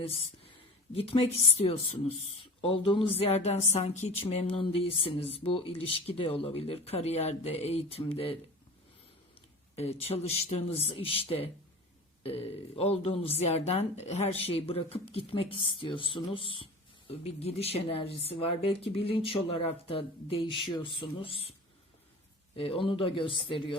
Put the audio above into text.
Gitmek istiyorsunuz. Olduğunuz yerden sanki hiç memnun değilsiniz. Bu ilişki de olabilir, kariyerde, eğitimde, çalıştığınız işte, olduğunuz yerden her şeyi bırakıp gitmek istiyorsunuz. Bir gidiş enerjisi var. Belki bilinç olarak da değişiyorsunuz. Onu da gösteriyor.